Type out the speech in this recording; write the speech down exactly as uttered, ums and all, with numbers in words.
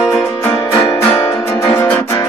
(no speech)